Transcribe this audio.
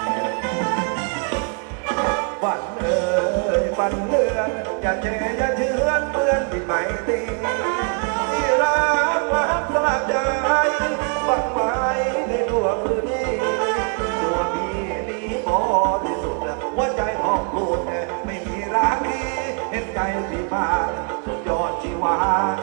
ฝันเอ่ยฝันเลือนอย่าเจอย่าเชือนเปื้อนผิดไหมตี ที่รักรักสลักใจ ฝังไว้ในดวงฤดี ตัวพี่นี้บริสุทธิ์หัวใจของคุณไม่มีรักดีเห็นใจพี่บ้างสุดยอดชีวา